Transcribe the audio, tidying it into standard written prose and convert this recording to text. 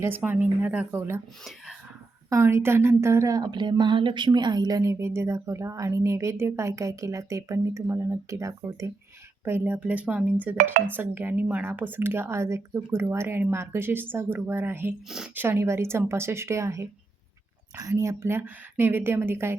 स्वामींना दाखवला आणि त्यानंतर आपल्या महालक्ष्मी आईला नैवेद्य दाखवला आणि नैवेद्य काय काय केला ते पण मी तुम्हाला नक्की दाखवते. पहिले आपल्या स्वामींचं दर्शन सगळ्यांनी मनापासून घ्या. आज एक गुरुवार आहे आणि मार्गशीर्षचा गुरुवार आहे, शनिवारी चंपाषष्ठी आहे. आणि आपल्या नैवेद्यामध्ये काय